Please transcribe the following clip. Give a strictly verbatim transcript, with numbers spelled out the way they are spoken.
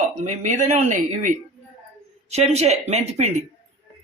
మీ మీదనే ఉన్నాయి ఇవి. చెంచే మెంతిపిండి.